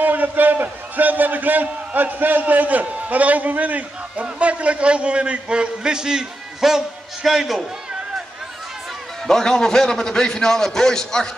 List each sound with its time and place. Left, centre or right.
0.0 s a man's voice: right; by 8.0 s centre
9.3 s a man's voice: centre